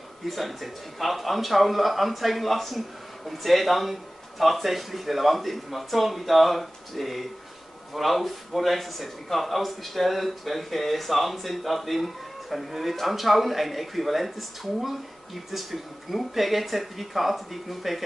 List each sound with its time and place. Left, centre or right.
0.3 s speech: centre